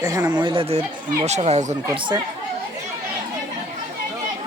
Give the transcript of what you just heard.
এখানে মহিলাদের বসার আয়োজন করছে।